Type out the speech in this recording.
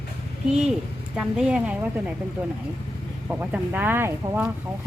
พี่จำได้ยังไงว่าตัวไหนเป็นตัวไหน บอกว่าจำได้ เพราะว่าเขา